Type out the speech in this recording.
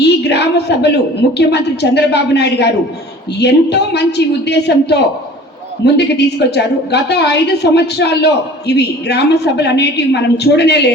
ఈ గ్రామ సభలు ముఖ్యమంత్రి చంద్రబాబు నాయుడు గారు ఎంతో మంచి ఉద్దేశంతో ముందుకు తీసుకొచ్చారు. గత 5 సంవత్సరాల్లో ఇవి గ్రామ సభలు అనేటివి మనం చూడనే లేదు.